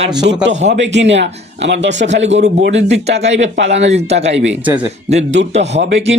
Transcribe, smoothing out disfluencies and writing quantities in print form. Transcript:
আর দুধটা হবে কিনা আমার দর্শক খালি গরু বডির দিক তাকাইবে, পালানোর দিক তাকাইবে, যে দুধটা হবে।